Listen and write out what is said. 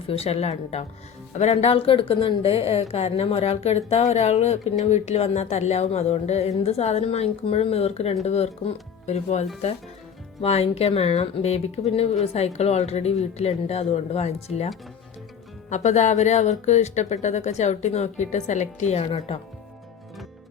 കൺഫ്യൂഷനിലാണ് കേട്ടോ. അപ്പോൾ രണ്ടാൾക്കും എടുക്കുന്നുണ്ട്. കാരണം ഒരാൾക്ക് എടുത്താൽ ഒരാൾ പിന്നെ വീട്ടിൽ വന്നാൽ തല്ലാവും. അതുകൊണ്ട് എന്ത് സാധനം വാങ്ങിക്കുമ്പോഴും ഇവർക്ക് രണ്ടു പേർക്കും ഒരുപോലത്തെ വാങ്ങിക്കാൻ വേണം. ബേബിക്ക് പിന്നെ സൈക്കിൾ ഓൾറെഡി വീട്ടിലുണ്ട്, അതുകൊണ്ട് വാങ്ങിച്ചില്ല. അപ്പോൾ അത് അവർക്ക് ഇഷ്ടപ്പെട്ടതൊക്കെ ചവിട്ടി നോക്കിയിട്ട് സെലക്ട് ചെയ്യണം കേട്ടോ.